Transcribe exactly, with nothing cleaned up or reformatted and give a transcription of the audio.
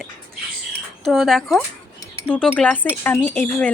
তো দেখো, দুটো গ্লাসে আমি এইভাবে।